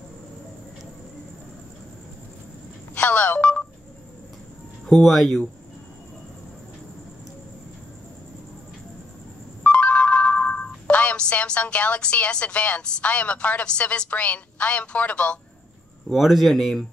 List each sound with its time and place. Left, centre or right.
2.9 s telephone dialing: left
4.8 s a sound: centre
5.1 s speech: centre
9.6 s speech: left
16.1 s speech: centre